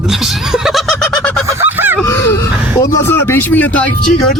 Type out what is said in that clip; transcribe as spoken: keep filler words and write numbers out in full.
Ondan sonra beş milyon takipçiyi gördüler.